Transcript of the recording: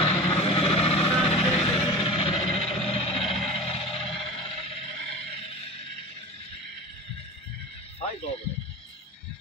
Хай добре.